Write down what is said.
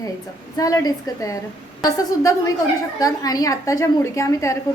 घ्यायचं. झालं डिस्क तयार. असं सुद्धा तुम्ही करू शकतात. आणि आत्ता ज्या मुडक्या आम्ही तयार करू.